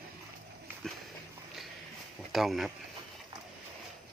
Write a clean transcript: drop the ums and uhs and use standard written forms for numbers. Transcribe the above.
บ่ต้องนะครับ